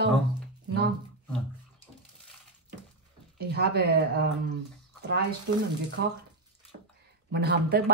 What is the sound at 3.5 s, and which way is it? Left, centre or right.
Speech, right.